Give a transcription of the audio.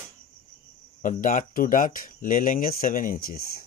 और dart to dart ले लेंगे 7 इंचेस।